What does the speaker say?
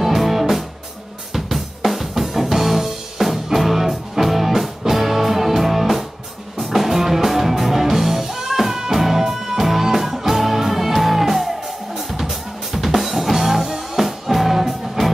(no speech)